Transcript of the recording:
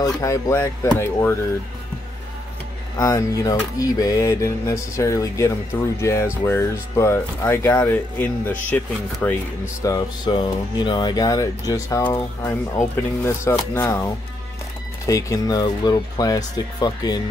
Malachi Black that I ordered on, you know, eBay. I didn't necessarily get them through Jazwares, but I got it in the shipping crate and stuff. So, you know, I got it just how I'm opening this up now. Taking the little plastic fucking